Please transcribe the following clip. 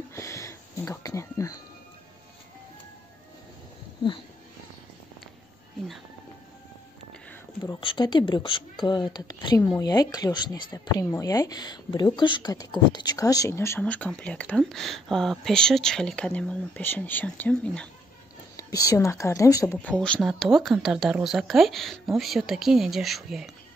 Нигоҳ кунед. Ина брюкш кати, брюкш этот прямояй, клёш неста, прямояй брюкш кати кофточкаш, инош ҳамаш комплектан. Пеша чӣ хеле кардем, мо пеша нишон диҳем. Ина бисёр накардем, чтобы пош натова, камтар дарозакай, но всё-таки инҷа шӯяй.